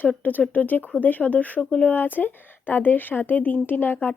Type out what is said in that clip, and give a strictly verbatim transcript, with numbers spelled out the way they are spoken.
ছোট্ট ছোট্ট যে ক্ষুদে সদস্যগুলো আছে তাদের সাথে দিনটি না কাট।